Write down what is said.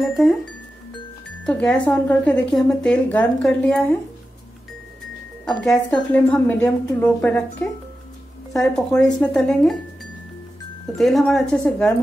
लेते हैं। तो गैस ऑन करके देखिए हमने तेल गर्म कर लिया है। अब गैस का फ्लेम हम medium to low पर रख के सारे पकौड़े इसमें तलेंगे। तो तेल हमारा अच्छे से गर्म।